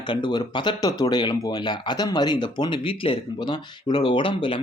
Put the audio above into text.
கண்டு ஒரு பதட்டத்தோட எழும்புவோம் இல்லை, அதை மாதிரி இந்த பொண்ணு வீட்டில் இருக்கும்போதும் இவளோட உடம்பு எல்லாமே.